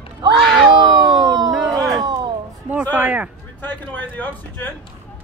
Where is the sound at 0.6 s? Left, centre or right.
Right.